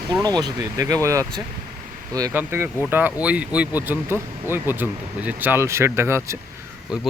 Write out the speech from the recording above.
পুরনো বসতি দেখে বোঝা যাচ্ছে। তো এখান থেকে গোটা ওই পর্যন্ত ওই যে চাল শেড দেখা যাচ্ছে ওই।